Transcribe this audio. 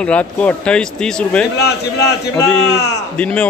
रात को 28-30 रुपये, अभी दिन में।